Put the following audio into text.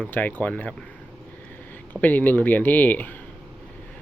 ใจก่อนนะครับ ก็เป็นอีกหนึ่งเหรียญที่